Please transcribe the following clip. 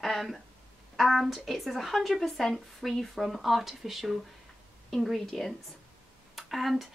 And it says 100% free from artificial ingredients. And